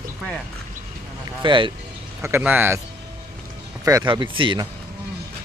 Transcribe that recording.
กาแฟ กาแฟ พากันมากาแฟแถวบิ๊กซีเนาะ